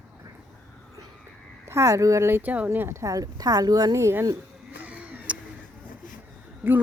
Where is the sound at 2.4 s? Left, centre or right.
Right.